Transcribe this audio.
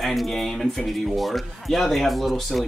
Endgame, Infinity War. Yeah, they have little silly